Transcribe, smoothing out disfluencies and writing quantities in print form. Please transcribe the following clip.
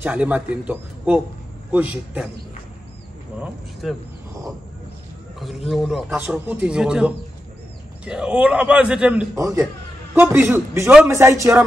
Ci ale ma ten tɔ ko je t'aime. Je t'aime. K'a sɔrɔ u tɛ ɲɔgɔn dɔn. K'a sɔrɔ k'u tɛ ɲɔgɔn dɔn. O la ba je t'aime de. Ok. Ko Bijou, Bijou o message ci yɔrɔ.